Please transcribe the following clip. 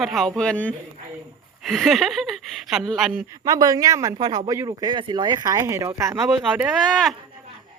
พ่อเฒ่าเพิ่น ขันอันมาเบิ่งย่ามมันพ่อเฒ่าบ่อยู่ลูกเขยก็สิร้อยขายให้ดอกค่ะ มาเบิ่งเอาเด้อ